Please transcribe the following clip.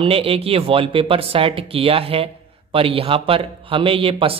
हमने एक ये वॉलपेपर सेट किया है, पर यहाँ पर हमें ये पसंद।